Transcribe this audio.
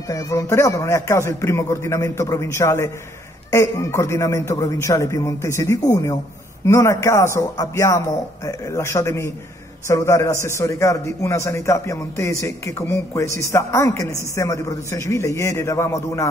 Nel volontariato non è a caso il primo coordinamento provinciale è un coordinamento provinciale piemontese di Cuneo. Non a caso abbiamo, lasciatemi salutare l'assessore Cardi, una sanità piemontese che comunque si sta anche nel sistema di protezione civile. Ieri eravamo ad una